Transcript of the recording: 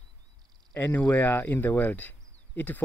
anywhere in the world. It